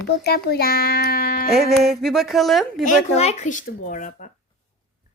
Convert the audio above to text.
Buka bula. Evet, bir bakalım, bir bakalım. En kolay kıştı bu arada.